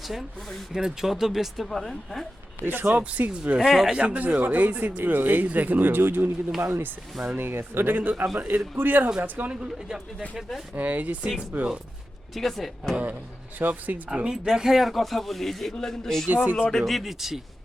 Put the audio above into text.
এখানে যত বেচতে পারেন, হ্যাঁ, ঠিক আছে? সব 6 ব্রো, সব 6 হ্যাঁ, এই যে আপনার সাথে কথা ব্রো, এই 6 ব্রো, এই দেখেন, ওই যে উনি কিন্তু মাল নিছে। মাল নিয়ে গেছে। ওটা কিন্তু আপনার এর কুরিয়ার হবে আজকে অনেকগুলো। এই যে আপনি দেখেন দেন। হ্যাঁ, এই যে 6 ব্রো। ঠিক আছে? হ্যাঁ, সব 6 ব্রো। আমি দেখাই আর কথা বলি, এই যে এগুলো কিন্তু সব এই যে 6 Pro। লটে দিয়ে দিচ্ছি।